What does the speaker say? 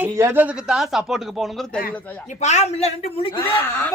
நீ எதுக்கு தான் சப்போர்ட்டுக்கு போகணுங்கிறது தெரியல சையா. நீ பாவம் இல்ல, ரெண்டு முழிக்குது.